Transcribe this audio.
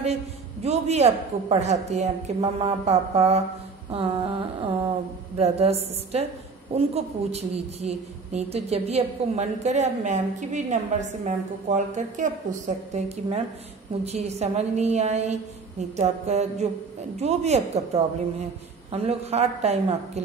जो भी आपको पढ़ाते हैं, आपके मम्मा पापा, ब्रदर सिस्टर, उनको पूछ लीजिए। नहीं तो जब भी आपको मन करे आप मैम की भी नंबर से मैम को कॉल करके आप पूछ सकते हैं कि मैम मुझे समझ नहीं आई। नहीं तो आपका जो भी आपका प्रॉब्लम है, हम लोग हर टाइम आपके।